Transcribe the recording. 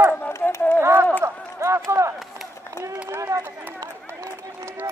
ラストだ、ラストだ。